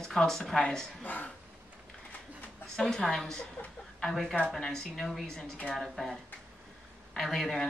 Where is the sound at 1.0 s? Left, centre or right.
Left.